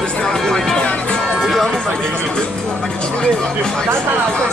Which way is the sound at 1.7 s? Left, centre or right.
Centre.